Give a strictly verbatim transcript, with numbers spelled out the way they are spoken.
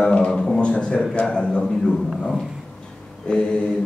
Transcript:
Cómo se acerca al dos mil uno, ¿no? Eh,